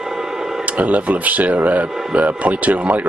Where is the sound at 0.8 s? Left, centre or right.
Right.